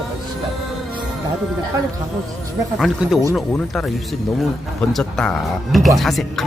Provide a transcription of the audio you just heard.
씨발. 나도 그냥 빨리 가고 집에 가서. 아니 근데 오늘따라 입술이 너무 번졌다. 누가? 자세.